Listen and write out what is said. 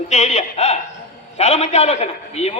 మంచి ఐడియా, చాలా మంచి ఆలోచన. బియ్యము.